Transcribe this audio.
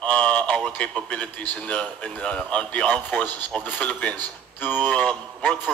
Our capabilities in the armed forces of the Philippines to work for.